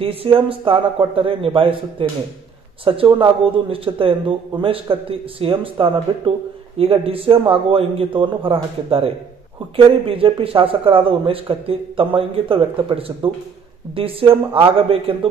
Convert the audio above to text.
DCM ಸ್ಥಾನ ಕೊಟ್ಟರೆ ನಿಭಾಯಿಸುತ್ತೇನೆ, ಸಚಿವನಾಗುವುದು ನಿಶ್ಚಿತ ಎಂದು ಉಮೇಶ್ ಕತ್ತಿ ಸಿಎಂ ಸ್ಥಾನ ಬಿಟ್ಟು ಈಗ ಡಿಸಿಎಂ ಆಗುವ ಇಂಗಿತವನ್ನು ಹೊರಹಾಕಿದ್ದಾರೆ. ಹುಕ್ಕೇರಿ ಬಿಜೆಪಿ ಶಾಸಕರಾದ ಉಮೇಶ್ ಕತ್ತಿ ತಮ್ಮ ಇಂಗಿತ ವ್ಯಕ್ತಪಡಿಸಿದ್ದು, ಡಿಸಿಎಂ ಆಗಬೇಕೆಂದು.